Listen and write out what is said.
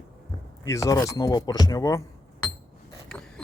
І зараз нова поршньова.